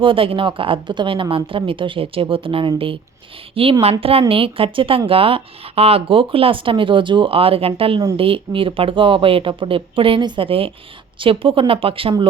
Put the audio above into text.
తగిన ఒక అద్భుతమైన మంత్రం మీతో షేర్ చేయబోతున్నానండి. ఈ మంత్రాన్ని ఖచ్చితంగా ఆ గోకులాష్టమి రోజు 6 గంటల నుండి మీరు పడుకోబోయేటప్పుడు ఎప్పుడైనా సరే చెప్పుకున్న పక్షంలో.